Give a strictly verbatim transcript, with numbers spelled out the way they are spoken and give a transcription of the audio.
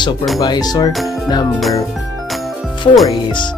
Supervisor. Number four is